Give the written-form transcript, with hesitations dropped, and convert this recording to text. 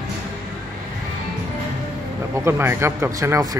แล้วพบกันใหม่ครับกับ Channel